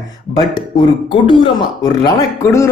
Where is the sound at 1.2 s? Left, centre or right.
Centre.